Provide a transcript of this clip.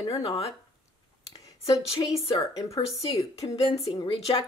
Or not. So chaser, in pursuit, convincing, rejecting.